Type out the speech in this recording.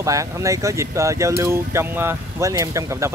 Bạn, hôm nay có dịp giao lưu với anh em trong cộng đồng.